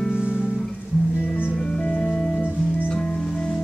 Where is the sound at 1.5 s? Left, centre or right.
Centre.